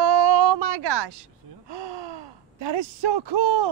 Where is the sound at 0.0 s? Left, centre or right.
Right.